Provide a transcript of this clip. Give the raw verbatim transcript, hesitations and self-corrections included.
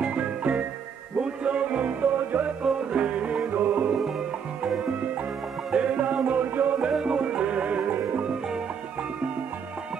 Mucho mundo yo he corrido, del amor yo me burlé.